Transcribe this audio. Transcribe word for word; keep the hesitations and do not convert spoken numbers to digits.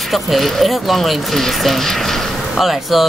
Okay, it has long range to this thing. Alright, so.